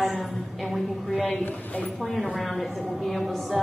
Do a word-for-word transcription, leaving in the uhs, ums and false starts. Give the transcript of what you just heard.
Item, and we can create a plan around it that will be able to sell.